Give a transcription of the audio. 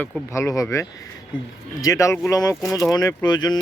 খুব ভালো হবে। যে ডালগুলো আমার কোনো ধরনের প্রয়োজন।